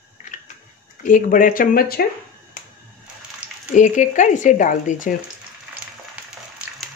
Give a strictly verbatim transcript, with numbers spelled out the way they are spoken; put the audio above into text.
एक बड़ा चम्मच है। एक एक कर इसे डाल दीजिए।